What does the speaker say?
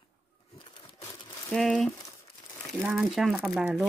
Okay. Kailangan siyang nakabalot.